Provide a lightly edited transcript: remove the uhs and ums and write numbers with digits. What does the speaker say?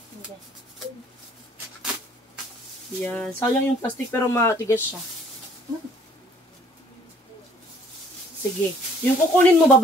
Okay. Yan. Sayang yung plastic pero matigas siya. Sige. Yung kukunin mo,